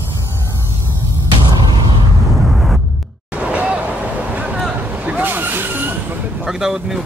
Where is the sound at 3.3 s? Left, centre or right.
Right.